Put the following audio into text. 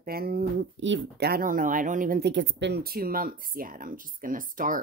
Been, I don't know, I don't even think it's been 2 months yet. I'm just going to start.